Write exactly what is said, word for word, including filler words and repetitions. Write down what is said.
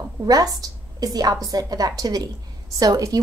Rest is the opposite of activity. So if you